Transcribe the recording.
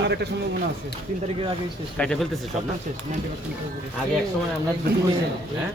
একটা সম্ভাবনা আছে, 3 তারিখের আগে শেষ। কাইটে ফেলতেছে সব না? শেষ, 90%। আগে এক সময় আমরা হ্যাঁ।